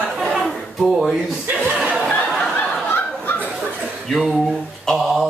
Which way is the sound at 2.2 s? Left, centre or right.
Centre.